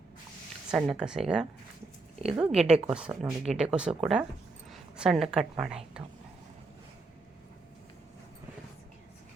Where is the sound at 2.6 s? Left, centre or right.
Right.